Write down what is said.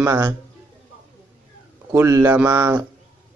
Kullama.